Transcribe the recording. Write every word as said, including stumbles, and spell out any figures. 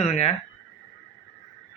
இருங்க.